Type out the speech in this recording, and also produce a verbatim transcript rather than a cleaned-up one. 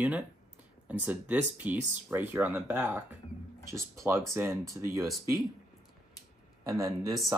Unit. And so this piece right here on the back just plugs into the U S B, and then this side.